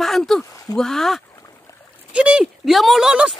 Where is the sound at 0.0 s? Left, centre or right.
Centre.